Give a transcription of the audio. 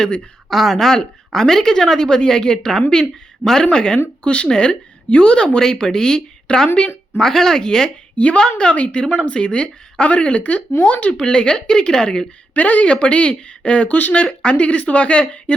ஆனால் அமெரிக்க ஜனாதிபதியாகிய ட்ரம்பின் மருமகன் குஷ்னர் யூத முறைப்படி ட்ரம்பின் மகளாகிய இவாங்காவை திருமணம் செய்து அவர்களுக்கு 3 பிள்ளைகள் இருக்கிறார்கள். பிறகு எப்படி குஷ்னர் அந்திகிறிஸ்துவாக